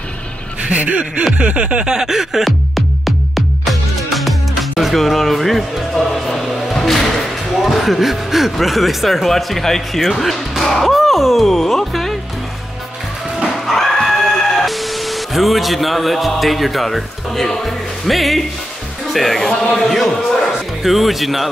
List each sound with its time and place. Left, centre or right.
0.6 s speech: right
1.4 s a sound: right
1.9 s a sound: centre
2.4 s music: centre
7.6 s speech: centre
10.2 s music: centre
10.7 s speech: centre
13.7 s neigh: centre
17.6 s speech: centre
19.3 s speech: centre
20.8 s speech: centre